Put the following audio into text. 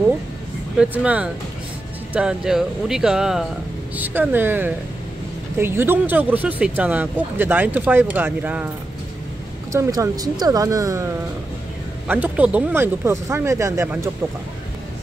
그랬지만 진짜 이제 우리가 시간을 되게 유동적으로 쓸 수 있잖아. 꼭 이제 9 to 5가 아니라. 그 점이 전 진짜 나는 만족도가 너무 많이 높아졌어. 삶에 대한 내 만족도가.